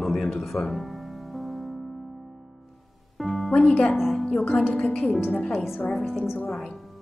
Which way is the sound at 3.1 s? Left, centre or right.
Centre.